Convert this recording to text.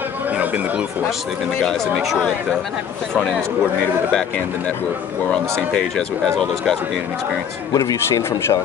Been the glue for us. They've been the guys that make sure that the front end is coordinated with the back end and that we're on the same page as all those guys are gaining experience. What have you seen from Sean?